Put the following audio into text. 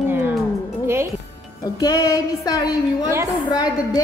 Now, okay. Okay, Miss Sari, we want to write the